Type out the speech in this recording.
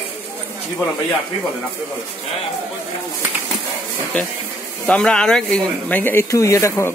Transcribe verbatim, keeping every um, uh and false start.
জি বলেন ভাইয়া, আপনি বলেন, আপনি বলেন। ওকে, তো আমরা আরো এক একটু ইয়েটা।